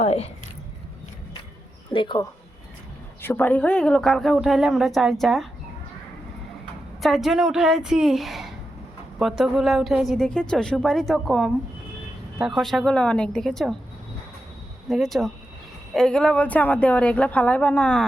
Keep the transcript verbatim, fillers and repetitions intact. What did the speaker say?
হয়। দেখো সুপারি হয়ে গেল। কালকে উঠাইলে আমরা চার চা চারজনে উঠাইছি, কতগুলা উঠাইছি দেখেছো? সুপারি তো কম, তার খসাগুলো অনেক, দেখেছো? দেখেছো? এইগুলো বলছে আমার দেওয়ার, এগুলো ফালাইবা না।